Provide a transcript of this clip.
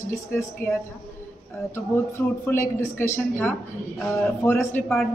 Discuss किया था, तो बहुत फ्रूटफुल एक डिस्कशन था। Forest department.